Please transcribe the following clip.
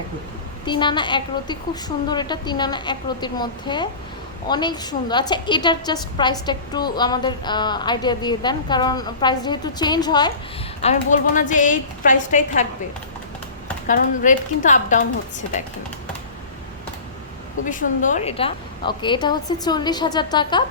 3 আনা 1 রতি, খুব সুন্দর এটা 3 আনা 1 রতির মধ্যে অনেক সুন্দর। আচ্ছা, এটার জাস্ট প্রাইসটা একটু আমাদের আইডিয়া দিয়ে দেন, কারণ প্রাইস যেহেতু চেঞ্জ হয়, আমি বলবো না যে এই প্রাইসটাই থাকবে, কারণ রেট কিন্তু আপ ডাউন হচ্ছে। দেখেন খুবই সুন্দর এটা। ওকে, এটা হচ্ছে 40,000 টাকা।